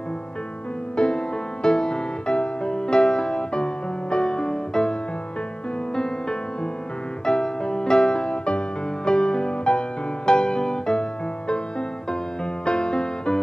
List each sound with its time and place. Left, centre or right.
0.9 s music: left
7.2 s music: centre
12.6 s music: left